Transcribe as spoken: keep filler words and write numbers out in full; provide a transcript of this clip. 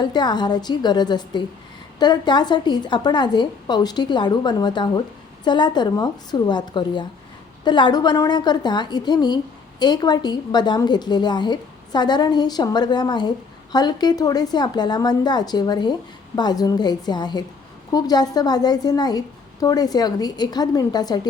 त्या आहाराची गरज असते. तर त्यासाठीच आपण आज हे पौष्टिक लाडू बनवत आहोत. चला तर मग सुरुवात करूया. तर लाडू बनवण्याकरता इथे मी एक वाटी बदाम घेतलेले आहेत. साधारण हे शंभर ग्रॅम आहेत. हलके थोडेसे आपल्याला मंद आचेवर हे भाजून घ्यायचे आहेत. खूप जास्त भाजायचे नाहीत, थोडेसे अगदी एखाद मिनिटासाठी.